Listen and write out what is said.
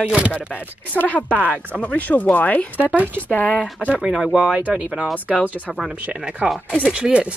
You want to go to bed. I sort of have bags. I'm not really sure why. They're both just there. I don't really know why. Don't even ask. Girls just have random shit in their car. It's literally it. This